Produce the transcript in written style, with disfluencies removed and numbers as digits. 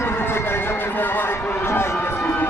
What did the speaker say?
Care joacă în mare cu.